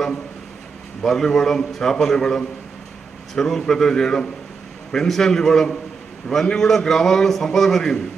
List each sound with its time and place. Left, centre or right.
1.0 s a man's voice: centre